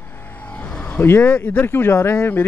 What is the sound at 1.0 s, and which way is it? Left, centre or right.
Speech, left.